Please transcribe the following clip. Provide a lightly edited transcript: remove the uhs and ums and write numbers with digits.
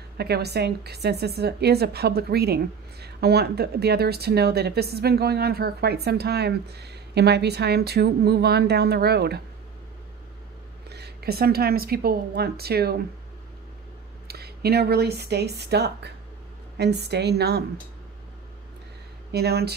Like I was saying, since this is a public reading, I want the others to know that if this has been going on for quite some time, it might be time to move on down the road. Because sometimes people will want to, you know, really stay stuck and stay numb, you know, and